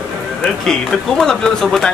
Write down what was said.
Okay, तर कोमल आपल्याला सोबत आहे.